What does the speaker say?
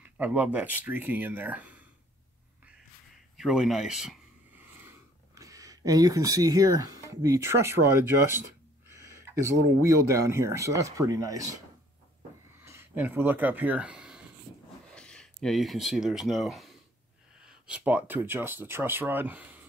I love that streaking in there. It's really nice. And you can see here, the truss rod adjust is a little wheel down here. So that's pretty nice. And if we look up here, yeah, you can see there's no spot to adjust the truss rod.